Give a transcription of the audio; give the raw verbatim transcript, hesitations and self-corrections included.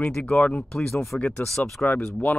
Green Tea Garden. Please don't forget to subscribe. It's one.